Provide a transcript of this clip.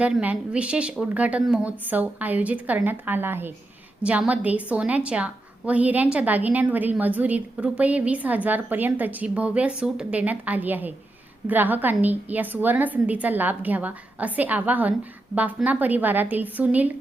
दरम्यान विशेष उद्घाटन महोत्सव आयोजित करण्यात आला आहे, ज्यामध्ये सोन्याच्या व हिऱ्यांच्या दागिन्यांवरील मजुरीत ₹20,000पर्यंतची भव्य सूट देण्यात आली आहे. ग्राहकांनी या सुवर्णसंधीचा लाभ घ्यावा, असे आवाहन बाफना परिवारातील सुनील.